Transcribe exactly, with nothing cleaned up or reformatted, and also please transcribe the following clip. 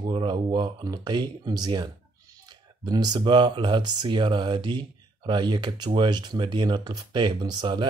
راه هو نقي مزيان. بالنسبة لهاد السيارة هادي راه هي كتواجد في مدينة الفقيه بن صالح.